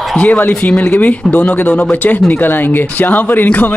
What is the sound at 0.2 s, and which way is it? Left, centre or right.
A man's voice, left.